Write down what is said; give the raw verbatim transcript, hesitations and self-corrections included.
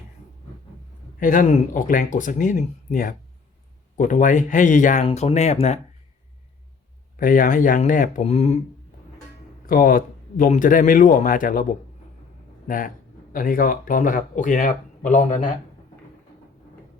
ให้ท่านออกแรงกดสักนิดนึงเนี่ยครับ กดเอาไว้ให้ยางเขาแนบนะ พยายามให้ยางแนบผม ก็ลมจะได้ไม่รั่วออกมาจากระบบ นะตอนนี้ก็พร้อมแล้วครับ โอเคนะครับ มาลองกันนะ